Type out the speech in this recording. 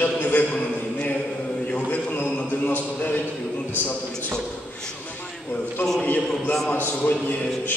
Не виконаний. Ми його виконали на 99,1%. В тому і є проблема сьогодні.